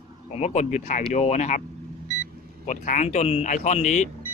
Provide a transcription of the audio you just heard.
ผมก็กดหยุดถ่ายวิดีโอนะครับ กดค้างจนไอคอนนี้